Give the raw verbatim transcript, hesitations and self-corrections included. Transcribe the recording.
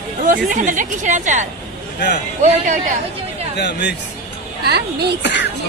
রসুনের সাথে এটা কিসের আচার? ওই ওইটা ওইটা এটা মিক্স। হ্যাঁ, মিক্স।